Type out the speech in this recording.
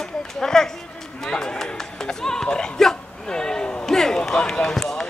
Naar rechts. Ja! Nee!